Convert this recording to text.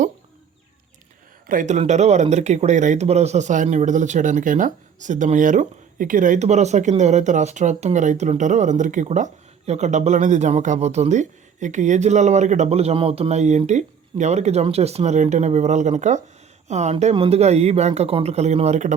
రైతులు ఉంటారో వారందరికీ కూడా ఈ రైతు భరోసా సాయాన్ని విడుదల చేయడానికైనా సిద్ధమయ్యారు. ఇక ఈ రైతు భరోసా కింద ఎవరైతే రాష్ట్ర వ్యాప్తంగా రైతులు ఉంటారో వారందరికీ కూడా ఈ యొక్క డబ్బులు అనేది జమ కాబోతుంది. ఇక ఏ జిల్లాల వారికి డబ్బులు జమ అవుతున్నాయి, ఏంటి, ఎవరికి జమ చేస్తున్నారు ఏంటి అనే వివరాలు కనుక అంటే ముందుగా ఈ బ్యాంక్ అకౌంట్లు కలిగిన వారికి.